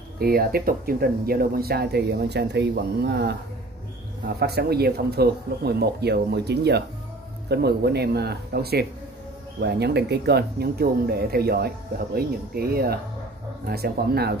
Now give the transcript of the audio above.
Thì tiếp tục chương trình giao lưu bonsai thì Bonsai Thi vẫn phát sóng video thông thường lúc 11 giờ 19 giờ. Kính mời quý anh em đón xem và nhấn đăng ký kênh, nhấn chuông để theo dõi và hợp ý những cái sản phẩm nào.